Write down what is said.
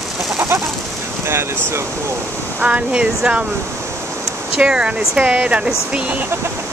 That is so cool. On his chair, on his head, on his feet.